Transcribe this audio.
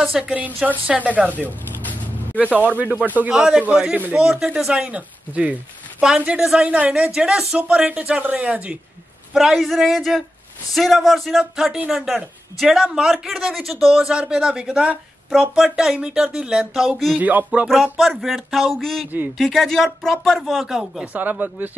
Screenshot send कर दियो। वैसे और भी दुपट्टों की फुल वैरायटी मिलेगी। फोर्थ डिजाइन जी, 5 डिजाइन आए ने जेड़े सुपर हिट चल रहे हैं जी। प्राइस रेंज सिर्फ और सिर्फ 1300, जेड़ा मार्केट दे विच 2000 रुपए दा विकदा। प्रॉपर 2.5 मीटर दी लेंथ आऊगी जी, और प्रॉपर विड्थ आऊगी, ठीक है जी, और प्रॉपर वर्क आऊगा। सारा वर्क।